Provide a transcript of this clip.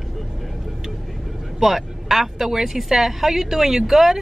But afterwards he said, how you doing? You good?